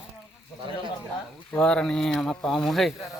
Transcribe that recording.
వారిని అమ్మ పాము హై.